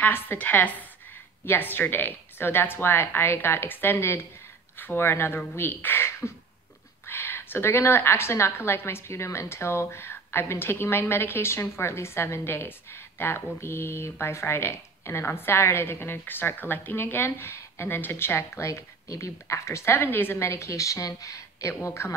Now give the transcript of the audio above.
Passed the tests yesterday. So that's why I got extended for another week. So they're gonna actually not collect my sputum until I've been taking my medication for at least 7 days. That will be by Friday. And then on Saturday, they're gonna start collecting again. And then to check, like maybe after 7 days of medication, it will come